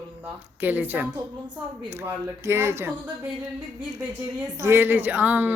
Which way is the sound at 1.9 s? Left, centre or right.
Right.